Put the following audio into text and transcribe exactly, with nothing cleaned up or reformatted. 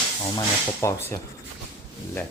А у мене попався, блядь.